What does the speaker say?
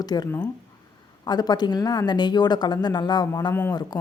ஊற்றிடணும். அது பார்த்திங்கன்னா அந்த நெய்யோடு கலந்து நல்லா மணமும் இருக்கும்.